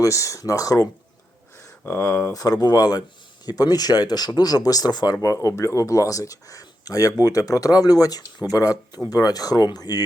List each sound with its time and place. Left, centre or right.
0.0 s speech: left
2.0 s speech: left
5.1 s speech: left